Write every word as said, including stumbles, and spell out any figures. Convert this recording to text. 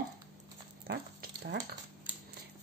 Tak, czy tak?